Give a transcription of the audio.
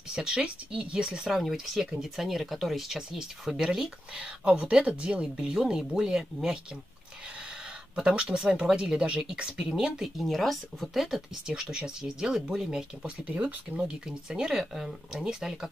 56, и если сравнивать все кондиционеры, которые сейчас есть в Faberlic, вот этот делает белье наиболее мягким. Потому что мы с вами проводили даже эксперименты, и не раз вот этот из тех, что сейчас есть, делает более мягким. После перевыпуска многие кондиционеры, они стали как